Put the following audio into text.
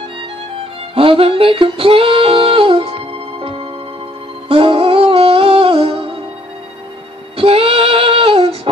I've been making plans. Oh, plans.